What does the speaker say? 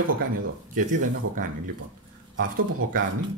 Έχω κάνει εδώ και τι δεν έχω κάνει. Λοιπόν, αυτό που έχω κάνει.